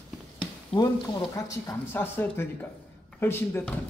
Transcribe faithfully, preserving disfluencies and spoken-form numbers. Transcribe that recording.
원통으로 같이 감싸서 드니까 훨씬 더 튼튼합니다.